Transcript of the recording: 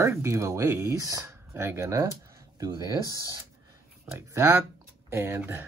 Giveaways, I'm gonna do this like that and